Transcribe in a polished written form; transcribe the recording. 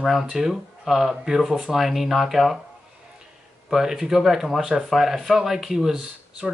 Round 2. Beautiful flying knee knockout. But if you go back and watch that fight, I felt like he was sort